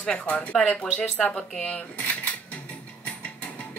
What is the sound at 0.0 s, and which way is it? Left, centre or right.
Speech, centre.